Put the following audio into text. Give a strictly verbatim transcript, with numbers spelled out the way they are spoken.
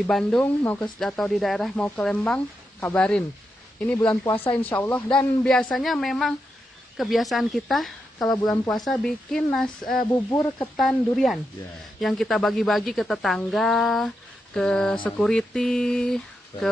Bandung mau ke atau di daerah mau ke Lembang, kabarin. Ini bulan puasa insya Allah, dan biasanya memang kebiasaan kita kalau bulan puasa bikin nas, eh, bubur ketan durian Ya. yang kita bagi-bagi ke tetangga, ke security, ke.